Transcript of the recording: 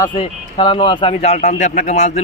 আছে, ফেলানো আছে, আমি জাল টান দিয়ে আপনাকে মাছ দিলাম।